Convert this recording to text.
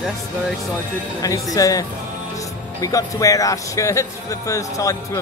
Yes, very excited. And it's we got to wear our shirts for the first time to a